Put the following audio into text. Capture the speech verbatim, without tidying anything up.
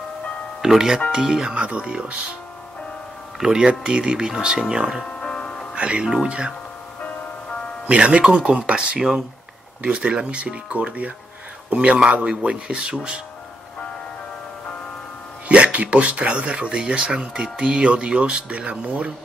Gloria a ti, amado Dios. Gloria a ti, divino Señor. Aleluya. Mírame con compasión, Dios de la misericordia, oh mi amado y buen Jesús. Y aquí postrado de rodillas ante ti, oh Dios del amor,